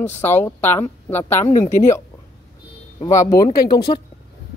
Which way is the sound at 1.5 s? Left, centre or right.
Left.